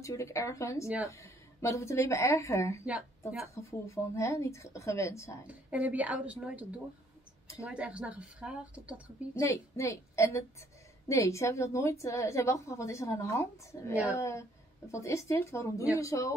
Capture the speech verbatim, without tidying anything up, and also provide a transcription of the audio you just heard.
Natuurlijk ergens. Ja. Maar dat wordt alleen maar erger. Ja. Dat ja. gevoel van, hè, niet ge- gewend zijn. En hebben je ouders nooit dat doorgehad? Nooit ergens naar gevraagd op dat gebied? Nee, nee. En het, nee, ze hebben dat nooit. Uh, ze hebben wel gevraagd: wat is er aan de hand? Ja. Uh, wat is dit? Waarom doe Ja. je zo?